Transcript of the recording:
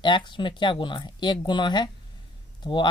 X में क्या गुना है, एक गुना है, तो वो।